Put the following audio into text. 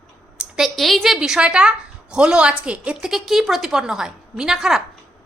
তো এই যে বিষয়টা হলো আজকে, এর থেকে কি প্রতিপন্ন হয়? মিনা খারাপ?